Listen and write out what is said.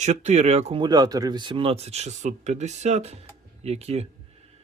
4 акумулятори 18650, які